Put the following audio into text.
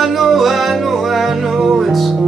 I know, I know, I know it's